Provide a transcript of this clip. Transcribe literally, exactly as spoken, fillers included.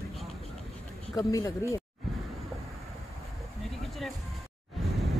Gummy लग रही है।